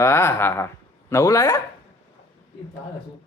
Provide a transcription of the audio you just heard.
હા હા હા, નવું લાયા.